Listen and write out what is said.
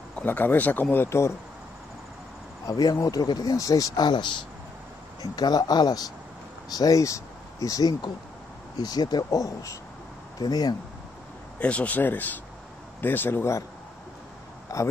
Con la cabeza como de toro. Habían otros que tenían 6 alas. En cada alas, 6 y 5 y 7 ojos tenían esos seres de ese lugar.